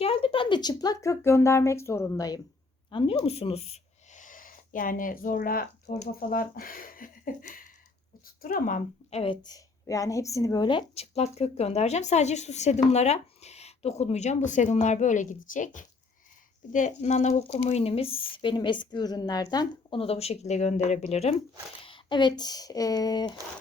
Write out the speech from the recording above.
Geldi. Ben de çıplak kök göndermek zorundayım. Anlıyor musunuz? Yani zorla torba falan tutturamam. Evet. Yani hepsini böyle çıplak kök göndereceğim. Sadece şu sedumlara dokunmayacağım. Bu sedumlar böyle gidecek. Bir de Nana Hukumuini'miz benim eski ürünlerden. Onu da bu şekilde gönderebilirim. Evet.